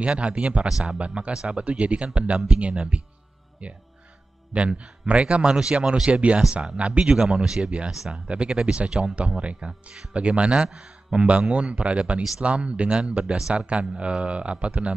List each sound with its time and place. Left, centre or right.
0.0 s a man's voice: right
7.2 s a man's voice: centre